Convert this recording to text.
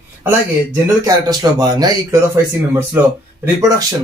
అలాగే general characters లో భాగంగా ఈ క్లోరోఫైసీ మెంబర్స్ లో రీప్రొడక్షన్.